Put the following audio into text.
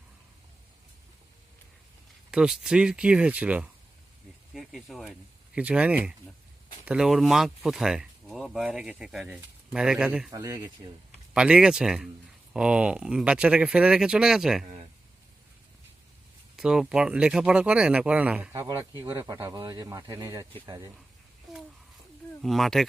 তো স্ত্রীর কি হয়েছিল? স্ত্রীর কিছু হয়নি। কিছু হয়নি? না। তাহলে ওর মা কোথায়? ও বাইরে গেছে কাজে। বাইরে কাজে? পালিয়ে গেছে ও। পালিয়ে গেছে? ও, বাচ্চাটাকে ফেলে রেখে চলে গেছে? হ্যাঁ। তো লেখাপড়া করে না করে না? লেখাপড়া কি করে পাঠাবো, ওই যে মাঠে নিয়ে যাচ্ছি কাজে। মাঠে।